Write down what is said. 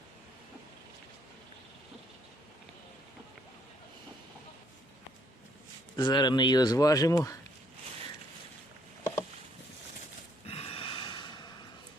Зараз ми його зважимо.